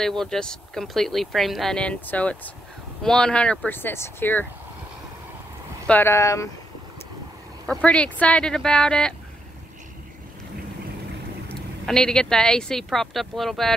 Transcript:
We'll just completely frame that in so it's 100% secure. But we're pretty excited about it. I need to get that AC propped up a little better.